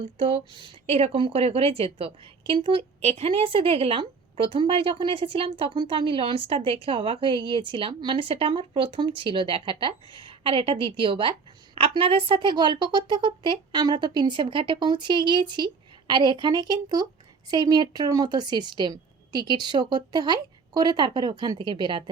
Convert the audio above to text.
তো এরকম করে করে যেত। কিন্তু এখানে এসে দেখলাম, প্রথমবার যখন এসেছিলাম তখন তো আমি লঞ্চটা দেখে অবাক হয়ে গিয়েছিলাম, মানে সেটা আমার প্রথম ছিল দেখাটা, আর এটা দ্বিতীয়বার। আপনাদের সাথে গল্প করতে করতে আমরা তো প্রিন্সেপ ঘাটে পৌঁছিয়ে গিয়েছি। আর এখানে কিন্তু সেই মেট্রোর মতো system, ticket show করতে হয়, করে তারপরে ওখান থেকে বেরাতে।